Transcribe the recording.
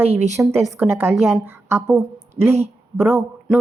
ఈ విషయం తెలుసుకున్న కళ్యాణ్, అప్పు లే బ్రో, నువ్వు.